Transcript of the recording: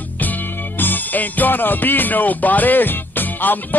Ain't gonna be nobody. I'm